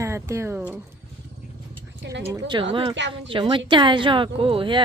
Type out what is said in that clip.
Tiêu. Tseem muaj cag zog kuv thiab.